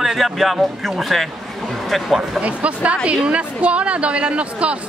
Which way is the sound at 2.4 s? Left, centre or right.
Right.